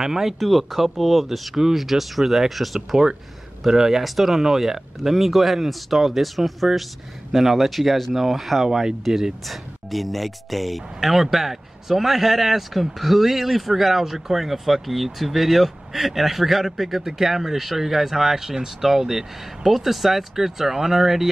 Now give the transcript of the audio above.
I might do a couple of the screws just for the extra support, but yeah, I still don't know yet. Let me go ahead and install this one first, then I'll let you guys know how I did it. The next day. And we're back. So my head ass completely forgot I was recording a fucking YouTube video, and I forgot to pick up the camera to show you guys how I actually installed it. Both the side skirts are on already.